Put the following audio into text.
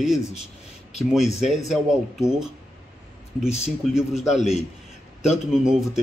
Vezes que Moisés é o autor dos 5 livros da lei, tanto no Novo